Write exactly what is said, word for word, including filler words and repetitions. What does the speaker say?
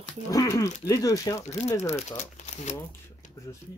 Les deux chiens, je ne les avais pas, donc je suis